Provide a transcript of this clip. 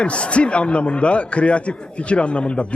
Stil anlamında, kreatif fikir anlamında.